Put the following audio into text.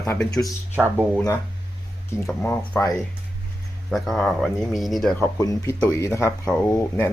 ทำเป็นชุดชาบูนะ กินกับหม้อไฟ แล้วก็วันนี้มีนี่เดี๋ยวขอบคุณพี่ตุ๋ยนะครับ เขาแนะ